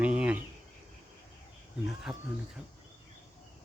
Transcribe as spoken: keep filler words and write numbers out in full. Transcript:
ง่ายๆนะครับนะครับ